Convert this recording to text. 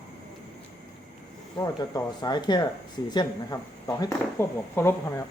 ก็จะต่อสายแค่4เส้นนะครับ ต่อให้ถูกขั้วบวกขั้วลบครับ